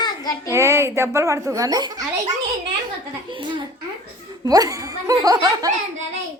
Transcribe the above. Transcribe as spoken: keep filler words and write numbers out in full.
ఏ దెబ్బలు పడుతుంది కానీ. అరే, నేను కొడతా. అరే.